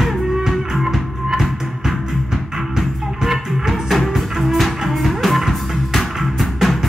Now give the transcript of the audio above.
(no speech)